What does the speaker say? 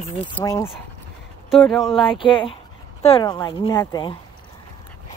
The swings. Thor don't like it. Thor don't like nothing.